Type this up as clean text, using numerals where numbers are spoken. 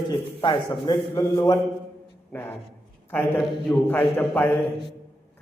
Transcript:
จิตใต้สำนึกล้วนๆนะใครจะอยู่ใครจะไป